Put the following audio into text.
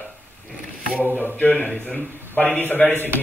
world of journalism, but it is a very significant.